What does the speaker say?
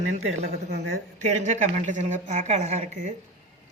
என்னன்னு தெரியல பார்த்துக்கோங்க. தெரிஞ்ச கமெண்ட்டில் சொல்லுங்கள். பார்க்க அழகாக இருக்குது.